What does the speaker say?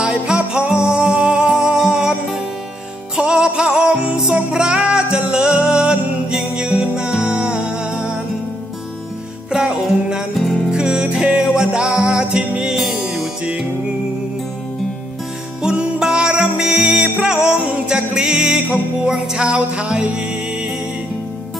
พระพร ขอพระองค์ทรงพระเจริญยิ่งยืนนาน พระองค์นั้นคือเทวดาที่มีอยู่จริง บุญบารมีพระองค์จักรีของปวงชาวไทย